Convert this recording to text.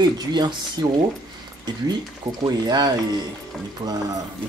Redwi an siwo, epi kokoye a, li pran.